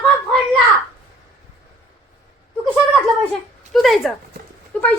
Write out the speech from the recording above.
फोडला. तू कशात घातलं पैसे? तू द्यायचं, तू पैसे.